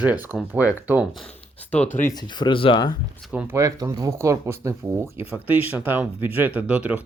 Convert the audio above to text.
Вже з комплектом 130 фреза, з комплектом двохкорпусний плуг, і фактично там в бюджеті до 3.